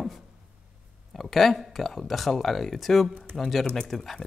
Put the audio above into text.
Okay، كاهو دخل على يوتيوب. لو نجرب نكتب أحمد.